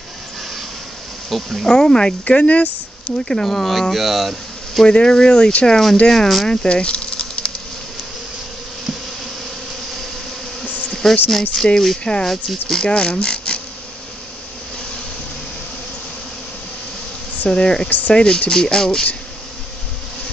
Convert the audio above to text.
Opening. Oh my goodness. Look at them all. Oh my God. Boy, they're really chowing down, aren't they? This is the first nice day we've had since we got them. So they're excited to be out.